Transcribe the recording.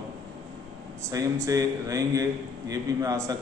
संयम से रहेंगे, ये भी मैं आशा।